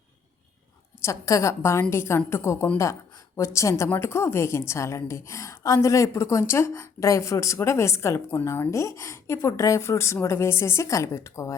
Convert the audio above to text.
చక్కగా బాండీకి అంటుకోకుండా వచ్చేంత మటుకు వేగించాలండి. అందులో ఇప్పుడు కొంచెం డ్రై ఫ్రూట్స్ కూడా వేసి కలుపుకున్నామండి. ఇప్పుడు డ్రై ఫ్రూట్స్ని కూడా వేసేసి కలబెట్టుకోవాలి.